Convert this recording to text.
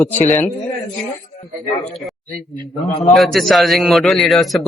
খুঁজছিলেন। এটা হচ্ছে charging module, এটা হচ্ছে।